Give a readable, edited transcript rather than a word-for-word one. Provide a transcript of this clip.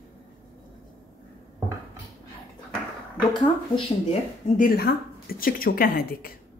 هكذا. دوكا واش ندير؟ ندير لها التشكتشوكه هذيك.